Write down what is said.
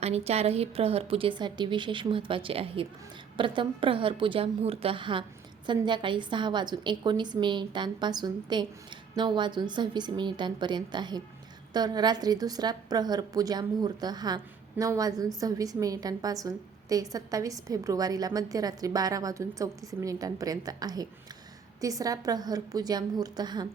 आणि चारही प्रहर पूजेसाठी विशेष महत्त्वाचे आहेत. प्रथम प्रहर पूजा मुहूर्त हा संध्याकाळी 6 वाजून 19 मिनिटांपासून ते 9 वाजून 26 मिनिटांपर्यंत आहे. तर रात्री दुसरा प्रहर पूजा मुहूर्त हा 9 वाजून 26 मिनिटांपासून ते 27 फेब्रुवारीला मध्यरात्री 12 वाजून 34 मिनिटांपर्यंत आहे. तिसरा प्रहर पूजा मुहूर्त हा.